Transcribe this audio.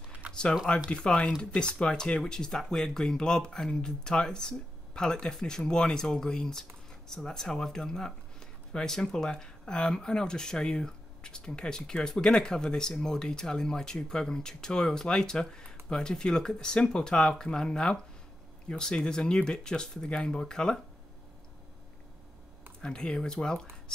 So I've defined this sprite here, which is that weird green blob, and palette definition 1 is all greens. So that's how I've done that. Very simple there. And I'll just show you, just in case you're curious. We're going to cover this in more detail in my tube programming tutorials later, but if you look at the SimpleTile command now, you'll see there's a new bit just for the Game Boy Color, and here as well.